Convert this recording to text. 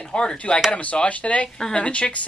Harder too. I got a massage today, and the chick